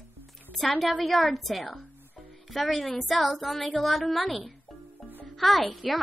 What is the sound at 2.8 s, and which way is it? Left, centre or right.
Speech, centre.